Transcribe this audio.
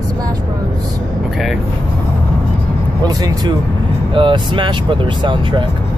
Smash Bros. Okay. We're listening to Smash Brothers soundtrack.